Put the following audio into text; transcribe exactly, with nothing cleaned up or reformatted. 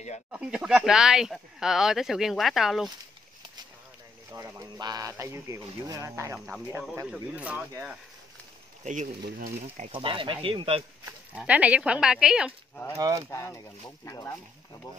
Rồi, trời ơi, tới sầu riêng quá to luôn. To là bằng ba tay dưới kia còn dưới nó tay đồng thầm dưới đó, tay còn dưới nữa. Tay dưới còn bự hơn nữa, cây có ba trái này mấy ký không Tư? Trái này chắc khoảng ba ký không? Hơn. Trái này gần bốn ký lắm.